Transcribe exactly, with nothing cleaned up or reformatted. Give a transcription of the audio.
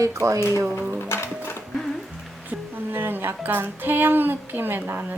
거예요. 오늘은 약간 태양 느낌의 나는.